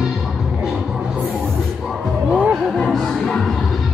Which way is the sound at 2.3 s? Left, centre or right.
Right.